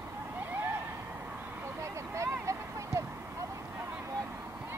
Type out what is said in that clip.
Go, Megan, Megan, in between them.